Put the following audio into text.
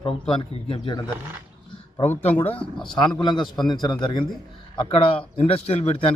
ప్రభుత్వానికి విజ్ఞప్తి చేయడం జరిగింది. ప్రభుత్వం కూడా సానుకూలంగా స్పందించడం జరిగింది. అక్కడ ఇండస్ట్రియల్ పెడితే.